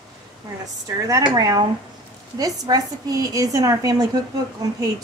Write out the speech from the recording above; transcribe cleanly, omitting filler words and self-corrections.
We're going to stir that around. This recipe is in our family cookbook on page